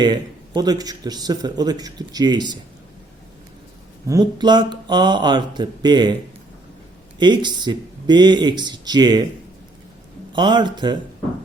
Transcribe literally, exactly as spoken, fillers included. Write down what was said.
O da küçüktür sıfır, o da küçüktür C ise mutlak A artı B eksi B eksi C artı.